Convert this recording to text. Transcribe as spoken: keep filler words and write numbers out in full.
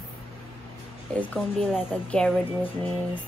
It's gonna be like a get ready with me.